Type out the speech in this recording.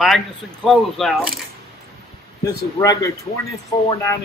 Magnuson closeout. This is regular $24.99.